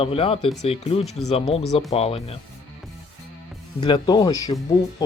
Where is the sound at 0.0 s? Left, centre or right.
Centre.